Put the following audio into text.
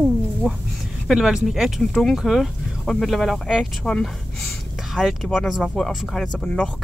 Mittlerweile ist mich echt schon dunkel und mittlerweile auch echt schon kalt geworden. Also war vorher auch schon kalt, jetzt aber noch